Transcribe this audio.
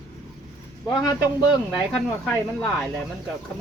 บ่ เฮาต้องเบิ่งได๋ คันว่าไข่มันหลายแล้วมันก็